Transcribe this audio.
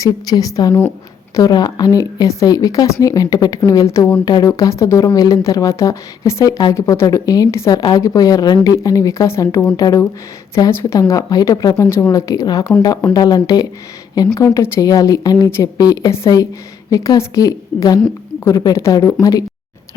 Shift చేస్తాను తొరా అని SI వికాస్ని వెంట పెట్టుకుని వెళ్తూ ఉంటాడు. కాస్త దూరం వెళ్ళిన తర్వాత ఎస్ఐ ఆగిపోతాడు. ఏంటి సార్ ఆగిపోయారు, రండి అని వికాస్ అంటూ ఉంటాడు. శాశ్వతంగా బయట ప్రపంచంలోకి రాకుండా ఉండాలంటే ఎన్కౌంటర్ చేయాలి అని చెప్పి ఎస్ఐ వికాస్కి గన్ గురిపెడతాడు. మరి.